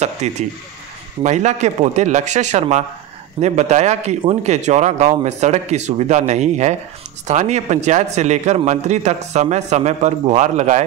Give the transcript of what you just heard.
सकती थी। महिला के पोते लक्ष्य शर्मा ने बताया कि उनके चौरा गांव में सड़क की सुविधा नहीं है। स्थानीय पंचायत से लेकर मंत्री तक समय समय पर गुहार लगाए।